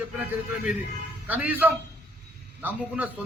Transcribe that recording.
చెప్పిన చరిత్ర మీది. కనీసం నమ్ముకున్న.